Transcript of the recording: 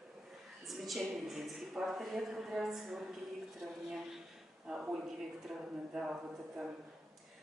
Замечательный детский портрет Кудрявцевой Ольги Викторовны, да, вот это.